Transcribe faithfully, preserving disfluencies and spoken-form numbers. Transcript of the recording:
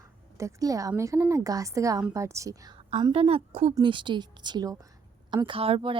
দেখলে আমি এখানে না গাছ থেকে আম পাড়ছি। আমটা না খুব মিষ্টি ছিল। আমি খাওয়ার পরে।